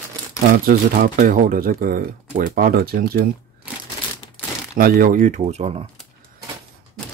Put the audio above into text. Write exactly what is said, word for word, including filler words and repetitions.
那这是它背后的这个尾巴的尖尖，那也有预涂装了。